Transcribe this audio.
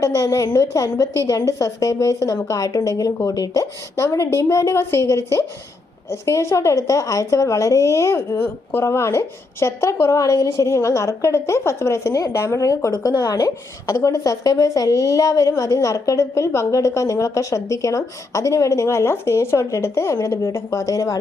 തന്നെ 852 സബ്സ്ക്രൈബേഴ്സ് നമുക്ക് ആയിട്ടുണ്ടെങ്കിലും കൂടിയിട്ട് നമ്മുടെ ഡിമാൻഡുകൾ സ്വീകരിച്ച് സ്ക്രീൻഷോട്ട് എടുത്ത് അയച്ചവർ വളരെ കുറവാണ്. പക്ഷെ എത്ര കുറവാണെങ്കിലും ശരി, ഞങ്ങൾ നറുക്കെടുത്ത് ഫസ്റ്റ് പ്രൈസിന് ഡയമണ്ട് റിങ് കൊടുക്കുന്നതാണ്. അതുകൊണ്ട് സബ്സ്ക്രൈബേഴ്സ് എല്ലാവരും അതിൽ നറുക്കെടുപ്പിൽ പങ്കെടുക്കാൻ നിങ്ങളൊക്കെ ശ്രദ്ധിക്കണം. അതിനുവേണ്ടി നിങ്ങളെല്ലാം സ്ക്രീൻഷോട്ട് എടുത്ത് അമീന ബ്യൂട്ടി ഓഫ് ക്ലോത്തിങ്ങിനെ.